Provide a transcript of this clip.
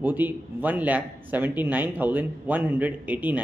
वो थी 1,79,189।